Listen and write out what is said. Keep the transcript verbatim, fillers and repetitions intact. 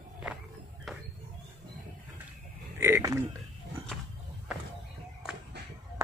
एक मिनट।